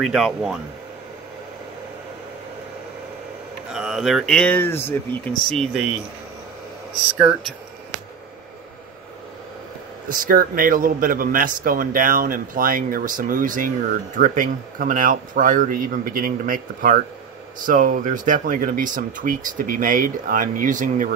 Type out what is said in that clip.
3.1. There is, if you can see the skirt made a little bit of a mess going down, implying there was some oozing or dripping coming out prior to even beginning to make the part. So there's definitely going to be some tweaks to be made. I'm using the